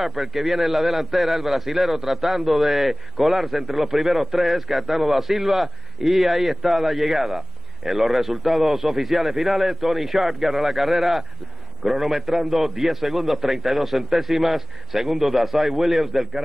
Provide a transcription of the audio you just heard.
El que viene en la delantera, el brasilero tratando de colarse entre los primeros tres, Caetano da Silva, y ahí está la llegada. En los resultados oficiales finales, Tony Sharp gana la carrera, cronometrando 10 segundos 32 centésimas. Segundo, Dasai Williams del Canadá.